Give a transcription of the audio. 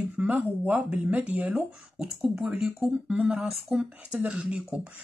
ما هو بالماء ديالو وتكبوا عليكم من راسكم حتى لرجليكم.